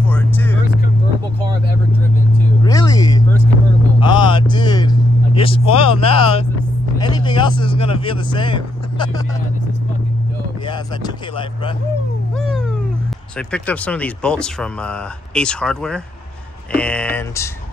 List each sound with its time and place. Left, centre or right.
0.1 s vehicle: centre
2.6 s a sound: centre
7.0 s vehicle: centre
10.7 s speech: centre
13.4 s speech: centre